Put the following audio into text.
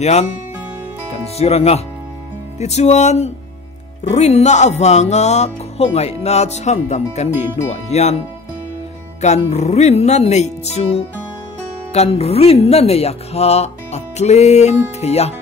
Hian kan zir anga. Tichuan rinna awanga khawngaihna chhandam kan nih hnuah hian kan rinna neih chu kan rinna neih a kha a tlem thei a.